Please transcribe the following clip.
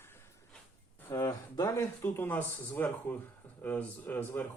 Далі тут у нас зверху.